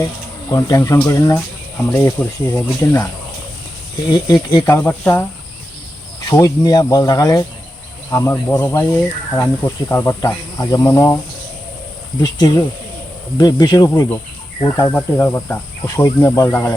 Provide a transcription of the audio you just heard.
কোনো টেনশন করেন না, আমরা এই পরিস্থিতি, বুঝছেন না। এই কালভার্টটা শহীদ মিয়া বলদাখালের আমার বড় ভাইয়ে আর আমি করছি কালভার্টটা। আজ মনে 20-এর উপর হইব ওই কালভার্টটা, এই কালভার্টটা ও শহীদ মিয়া বলদাখালের।